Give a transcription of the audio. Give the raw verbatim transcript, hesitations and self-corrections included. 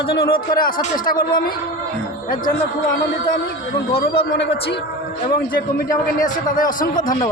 জন্য অনুরোধ করে আসার চেষ্টা করবো আমি। এর জন্য খুব আনন্দিত আমি এবং গর্ববোধ মনে করছি এবং যে কমিটি আমাকে নিয়ে এসেছে তাদের অসংখ্য ধন্যবাদ।